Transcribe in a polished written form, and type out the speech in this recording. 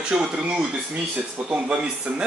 Якщо ви тренуєтесь місяць, потім 2 місяці не